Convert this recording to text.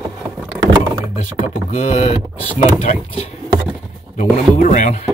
I'll give this a couple good snug tights. Don't want to move it around.